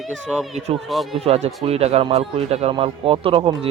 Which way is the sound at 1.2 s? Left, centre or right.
Right.